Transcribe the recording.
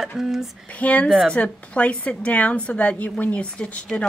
Buttons, pins to place it down so that you, when you stitched it